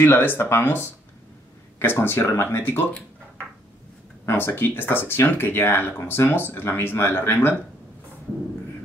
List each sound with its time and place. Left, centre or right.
0.0 s speech: left
2.6 s speech: left
4.3 s speech: left